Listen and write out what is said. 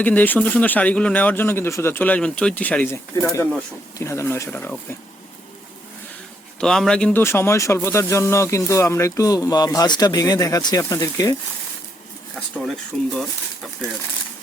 কিন্তু এই সুন্দর সুন্দর শাড়িগুলো নেওয়ার জন্য কিন্তু সোজা চলে আসবেন চৈতি শাড়িজে। 3900। 3900 টাকা। ওকে, তো আমরা কিন্তু সময় স্বল্পতার জন্য কিন্তু আমরা একটু ভাঁজটা ভেঙে দেখাচ্ছি আপনাদেরকে। কাজটা অনেক সুন্দর আপনার।